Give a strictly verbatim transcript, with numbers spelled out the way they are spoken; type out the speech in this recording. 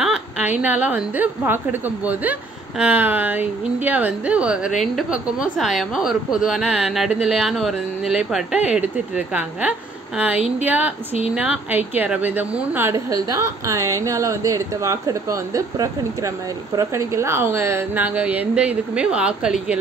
ஐநால வந்து வாக்கெடுக்கும் போது இந்தியா வந்து ரெண்டு பக்கமும் சாயாமல் ஒரு பொதுவான நடுநிலையான ஒரு நிலைப்பாட்டை எடுத்துகிட்டு இருக்காங்க. இந்தியா, சீனா, ஐக்கிய அரபு இந்த மூணு நாடுகள் தான் ஐநால வந்து எடுத்த வாக்கெடுப்பை வந்து புறக்கணிக்கிற மாதிரி, புறக்கணிக்கல அவங்க, நாங்கள் எந்த இதுக்குமே வாக்களிக்கலை.